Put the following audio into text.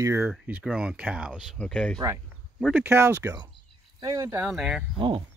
Here he's growing cows, okay? Right. Where'd the cows go? They went down there. Oh.